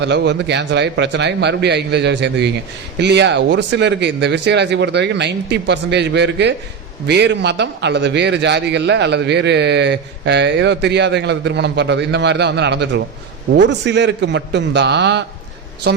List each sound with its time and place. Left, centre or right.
0.0 s a man's voice: right